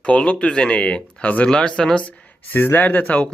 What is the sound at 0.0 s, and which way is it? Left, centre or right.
Speech, centre.